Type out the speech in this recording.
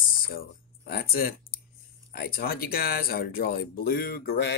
So that's it. I taught you guys how to draw a blue-gray.